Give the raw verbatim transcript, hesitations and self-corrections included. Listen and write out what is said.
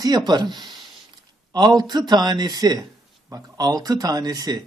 Yaparım. altı tanesi, bak altı tanesi.